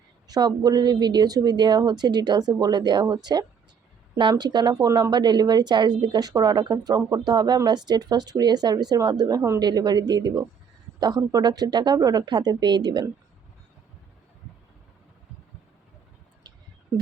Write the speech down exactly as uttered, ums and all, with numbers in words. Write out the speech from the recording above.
সবগুলোরই video ছবি দেওয়া হচ্ছে, ডিটেলসে বলে দেওয়া হচ্ছে। নাম, ঠিকানা, phone number, delivery charge বিকাশ করে অর্ডার কনফার্ম করতে হবে। আমরা stayed fast courier সার্ভিসের মাধ্যমে হোম ডেলিভারি দিয়ে দিব। তখন প্রোডাক্টের টাকা প্রোডাক্ট হাতে পেয়ে দিবেন।